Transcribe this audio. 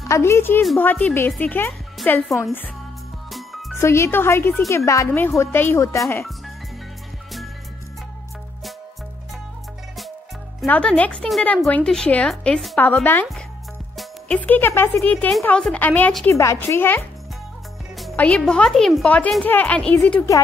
अगली चीज़ बहुत ही बेसिक है, सेल फोन्स। सो ये तो हर किसी के बैग में होता ही होता है। Now the next thing that I am going to share is power bank. इसकी कैपेसिटी 10,000 mAh की बैटरी है और ये बहुत ही इंपॉर्टेंट है and easy to carry.